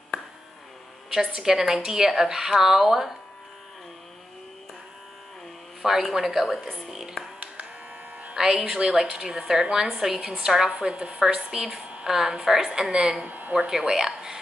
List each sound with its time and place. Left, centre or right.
1.1 s a woman's voice: centre
5.8 s a woman's voice: centre
8.4 s a woman's voice: centre
13.2 s speech: right
13.7 s a woman's voice: centre